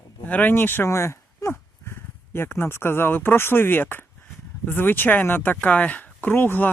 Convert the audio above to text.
Раніше ми, ну, як нам сказали, прошлый век. Звичайна така кругла.